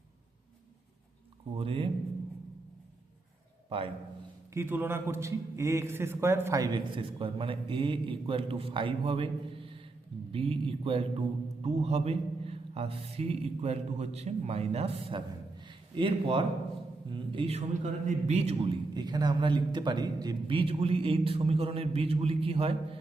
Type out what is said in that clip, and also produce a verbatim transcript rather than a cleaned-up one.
করে পাই। কি তুলনা করছি? A x square, five x square, মানে এ equal to five হবে, B equal to two হবে, আর C equal to হচ্ছে মাইনাস সেভেন। এরপর উম, এই সমীকরণের বীজগুলি এখানে আমরা লিখতে পারি যে বীজগুলি, এই সমীকরণের বীজগুলি কি হয়?